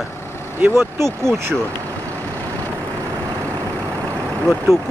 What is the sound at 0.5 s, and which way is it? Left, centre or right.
Speech, right.